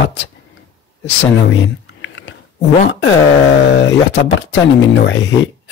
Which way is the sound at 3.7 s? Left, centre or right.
Left.